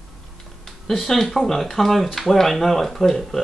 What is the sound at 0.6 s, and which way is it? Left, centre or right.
Speech, centre.